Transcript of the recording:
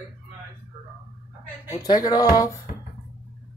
Well, take it off.